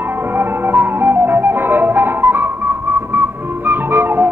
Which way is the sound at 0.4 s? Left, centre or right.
Right.